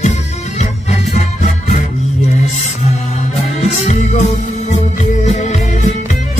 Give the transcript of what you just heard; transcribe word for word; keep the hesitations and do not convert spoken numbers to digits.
옛사랑 지금 못해.